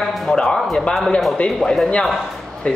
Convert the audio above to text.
màu đỏ và 30 g màu tím quậy lên nhau. Thì.